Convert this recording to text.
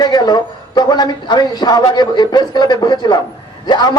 গেল, তখন আমি শাহবাগে প্রেস ক্লাবে বসেছিলাম যে আমার।